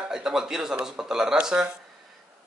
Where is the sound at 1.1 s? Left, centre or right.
Centre.